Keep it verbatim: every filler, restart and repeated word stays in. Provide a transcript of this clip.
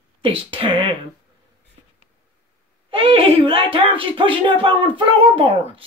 This time. Hey, that time she's pushing up on floorboards.